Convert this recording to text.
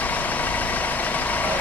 (no speech)